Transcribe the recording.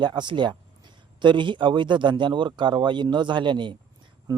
असल्या तरीही अवैध धंद्यांवर कारवाई न झाल्याने.